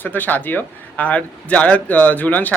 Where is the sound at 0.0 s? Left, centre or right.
Left.